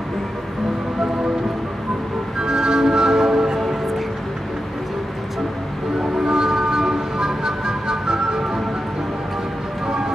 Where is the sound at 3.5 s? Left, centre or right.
Centre.